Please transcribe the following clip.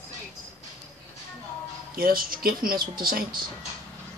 Yeah, that's what you get from this with the Saints.